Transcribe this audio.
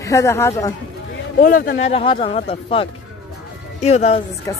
Had a hard on. All of them had a hard on. What the fuck? Ew, that was disgusting.